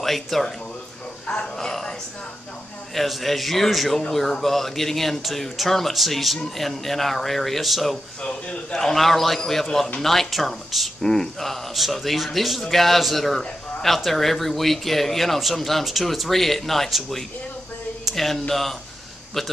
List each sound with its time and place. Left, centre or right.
0.0 s a man's voice: centre
8.2 s a man's voice: centre
11.0 s a man's voice: centre